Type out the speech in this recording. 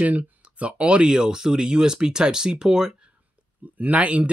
The audio through the USB Type-C port, night and